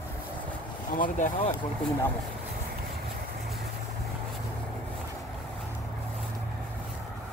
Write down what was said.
আমার দেখাও, এরপর তুমি নামো।